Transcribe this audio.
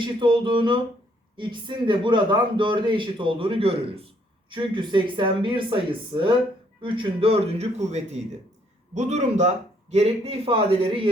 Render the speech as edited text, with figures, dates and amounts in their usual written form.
Eşit olduğunu, x'in de buradan 4'e eşit olduğunu görürüz. Çünkü 81 sayısı 3'ün 4. kuvvetiydi. Bu durumda gerekli ifadeleri